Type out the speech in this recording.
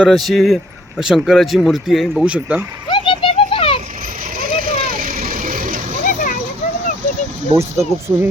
तर अशी शंकराची मूर्ती आहे, बघू शकता. बघू शकता, खूप सुंदर.